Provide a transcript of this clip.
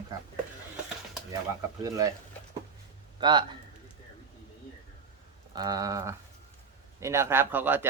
ครับ อย่าวางกับพื้นเลย ก็ นี่นะครับเขาก็จะ